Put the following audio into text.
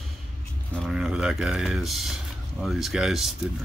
I don't even know who that guy is. A lot of these guys didn't